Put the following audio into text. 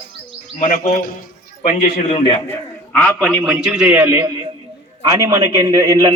మనకు పని చేసేది ఉండే. ఆ పని మంచిగా చేయాలి అని మనకి.